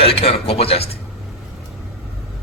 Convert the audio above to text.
ಅದಕ್ಕೆ ನನಗೆ ಕೋಪ ಜಾಸ್ತಿ.